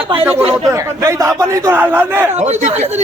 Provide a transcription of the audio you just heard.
नाही तर आपण इथून हलणार नाही.